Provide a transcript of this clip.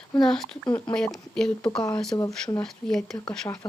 У нас тут, ну, я тут показував, що у нас тут є така шафа.